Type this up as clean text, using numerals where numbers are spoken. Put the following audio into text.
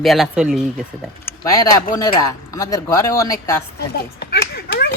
বেলা চলেই গেছে। দেখ ভাইয়েরা বোনেরা, আমাদের ঘরে অনেক কাজ থাকে।